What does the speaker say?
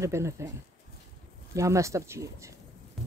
Have been a thing. Y'all messed up GH.